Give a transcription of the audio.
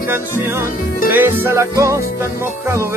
Canción, besa la costa en mojado.